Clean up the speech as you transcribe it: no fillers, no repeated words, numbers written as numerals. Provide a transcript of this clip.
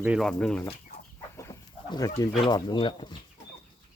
ไปรอบนึงแล้วเนาะ มันก็กินไปรอบนึงแล้ว